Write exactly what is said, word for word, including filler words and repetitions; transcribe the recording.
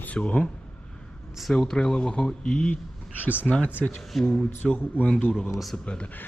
Цього, це у трейлового, і шістнадцять у цього, у ендуро велосипеда.